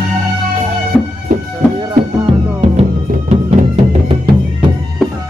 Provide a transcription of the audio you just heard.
(no speech)